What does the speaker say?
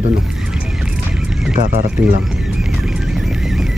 Doon, oh. Kakarating lang.